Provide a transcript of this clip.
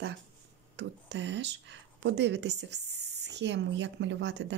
Так, тут теж. Подивитися в схему, як малювати.